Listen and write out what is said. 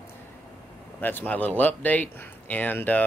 That's my little update, and